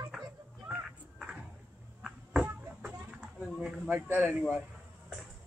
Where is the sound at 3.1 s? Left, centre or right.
Centre.